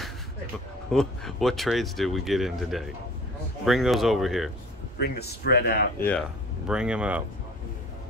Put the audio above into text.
What trades did we get in today? Bring those over here. Bring the spread out. Yeah, bring them out.